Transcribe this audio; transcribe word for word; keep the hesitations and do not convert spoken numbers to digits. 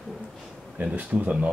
And the stools are normal.